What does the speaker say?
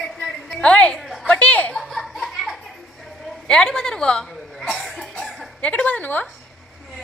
ఓయ్ పొట్టి, ఏడికి పోతా నువ్వు? ఎక్కడికి పోతా నువ్వు?